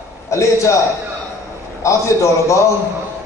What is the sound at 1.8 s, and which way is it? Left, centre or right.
Speech, left.